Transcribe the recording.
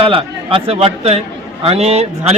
झाला असं वाटतंय आणि झाले.